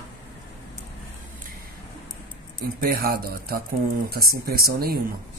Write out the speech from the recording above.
Emperrada, ó, tá sem pressão nenhuma.